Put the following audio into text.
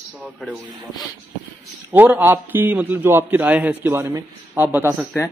खड़े हुए इस बार। और आपकी मतलब जो आपकी राय है इसके बारे में आप बता सकते हैं।